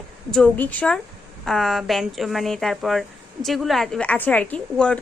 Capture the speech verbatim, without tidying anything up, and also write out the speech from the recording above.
যৌগিক স্বর, ব্যঞ্জন, মানে তারপর যেগুলো আছে আর কি, ওয়ার্ড।